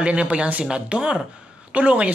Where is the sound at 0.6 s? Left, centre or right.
Centre.